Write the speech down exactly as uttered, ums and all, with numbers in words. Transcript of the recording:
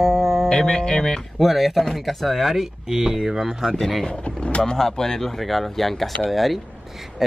M M. Bueno, ya estamos en casa de Ari y vamos a tener, vamos a poner los regalos ya en casa de Ari.